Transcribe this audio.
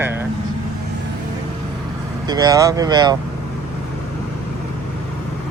พี่แมวครับพี่แมว